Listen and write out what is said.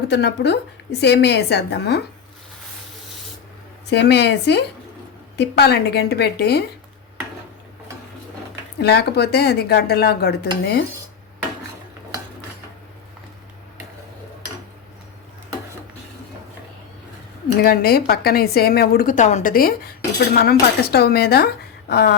ఉడుకుతున్నప్పుడు సేమియా వేసేద్దాము. సేమియా వేసి తిప్పాలండి గంటి పెట్టి, లేకపోతే అది గడ్డలా గడుతుంది. ఎందుకండి పక్కన ఈ సేమియా ఉడుకుతూ ఉంటుంది. ఇప్పుడు మనం పక్క స్టవ్ మీద